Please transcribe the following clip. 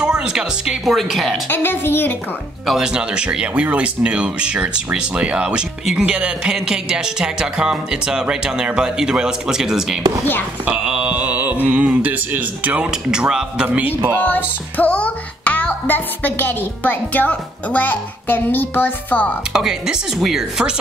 Soren's got a skateboarding cat. And there's a unicorn. Oh, there's another shirt. Yeah, we released new shirts recently, which you can get at pancake-attack.com. It's right down there, but either way, let's get to this game. Yeah. This is Don't Drop the Meatballs. Pull out the spaghetti, but don't let the meatballs fall. Okay, this is weird. First